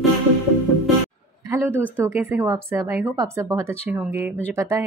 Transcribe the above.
Hello दोस्तों, कैसे हो आप सब? I hope आप सब बहुत अच्छे होंगे। मुझे पता है।